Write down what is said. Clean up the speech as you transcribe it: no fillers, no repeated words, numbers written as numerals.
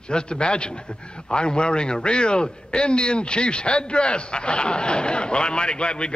Just imagine, I'm wearing a real Indian chief's headdress. Well, I'm mighty glad we got.